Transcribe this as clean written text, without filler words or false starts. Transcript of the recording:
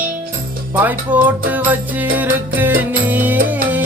பாய் போட்டு வச்சிருக்கு நீ.